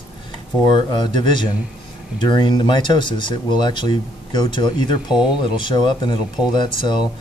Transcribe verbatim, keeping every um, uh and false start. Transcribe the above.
for uh, division during the mitosis, it will actually go to either pole, it'll show up and it'll pull that cell.